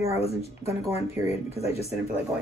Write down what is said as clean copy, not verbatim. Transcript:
I wasn't gonna go on period because I just didn't feel like going.